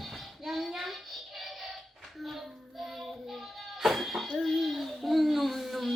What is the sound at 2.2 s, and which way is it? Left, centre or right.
Child singing, centre.